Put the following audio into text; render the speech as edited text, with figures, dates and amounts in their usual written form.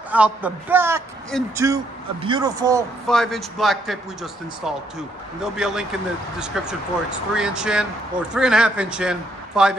Out the back into a beautiful 5-inch black tip we just installed too. And there'll be a link in the description for it. It's 3-inch in or 3.5-inch in, 5